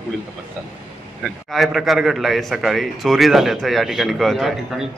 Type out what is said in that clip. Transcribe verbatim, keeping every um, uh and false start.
पुढील तपास चालू आहे. धन्यवाद. काय प्रकार घडला आहे? सकाळी चोरी झाल्याचं या ठिकाणी कळत आहे. या ठिकाणी.